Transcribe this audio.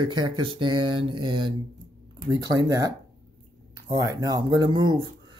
Kekistan and reclaim that. All right, now I'm going to move.